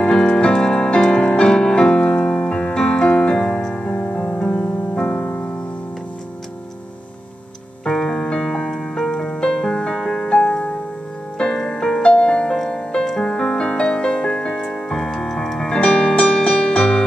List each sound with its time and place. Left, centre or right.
0.0 s music: left
5.2 s music: left
7.9 s keyboard: centre
9.4 s music: centre
10.3 s music: left
11.3 s music: left
15.7 s music: left